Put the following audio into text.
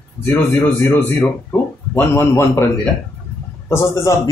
0000 to 111 पर्यंत दिला. तसंच त्याचा.